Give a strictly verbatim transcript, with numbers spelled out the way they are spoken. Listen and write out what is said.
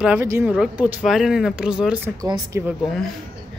Правя един урок по отваряне на прозорец на конски вагон.